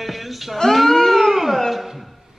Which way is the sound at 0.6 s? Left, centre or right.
Centre.